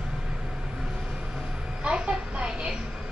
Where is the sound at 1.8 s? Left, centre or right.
Centre.